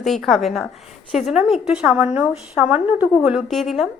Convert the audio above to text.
খাবে না, সেজন্য আমি একটু সামান্যটুকু হলুদ দিয়ে দিলাম।